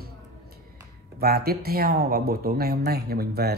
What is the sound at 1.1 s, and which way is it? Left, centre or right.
Speech, right.